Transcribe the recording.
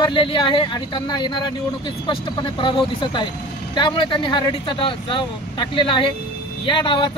भरलेली आहे आणि त्यांना येणाऱ्या निवडणुकीत स्पष्टपणे पराभव दिसत आहे. त्यामुळे त्यांनी हा रडीचा डाव टाकलेला आहे. या डावाचा.